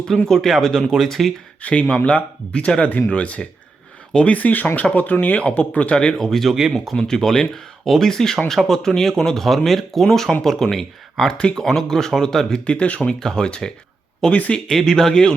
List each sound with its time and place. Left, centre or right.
0.3 s speech: centre
1.6 s speech: left
4.4 s speech: left
6.1 s speech: centre
6.9 s speech: centre
14.3 s speech: left
14.7 s speech: centre